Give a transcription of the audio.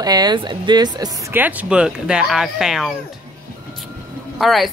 As this sketchbook that I found. All right,